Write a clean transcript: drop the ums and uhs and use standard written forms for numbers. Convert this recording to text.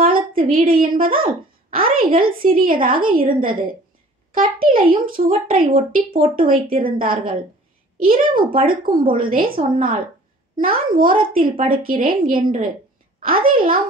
காலத்து வீடு என்பதால் அறைகள் சிறியதாக இருந்தது. கட்டிலையும் சுவற்றை ஒட்டி போட்டு வைத்திருந்தார்கள். இரவு படுக்கும் பொழுதே சொன்னாள், நான் ஓரத்தில் படுக்கிறேன் என்று. அதெல்லாம்.